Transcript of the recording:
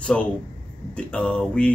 So we